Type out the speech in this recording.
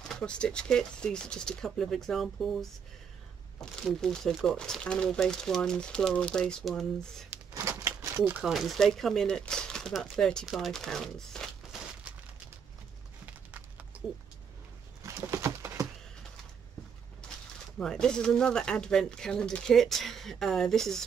Cross stitch kits. These are just a couple of examples. We've also got animal based ones, floral based ones, all kinds. They come in at about £35. Right, this is another advent calendar kit. This is